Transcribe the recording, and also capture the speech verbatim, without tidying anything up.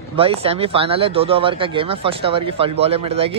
भाई सेमीफाइनल है, दो दो ओवर का गेम है। फर्स्ट ओवर की फर्स्ट बॉल है मिर्जा की।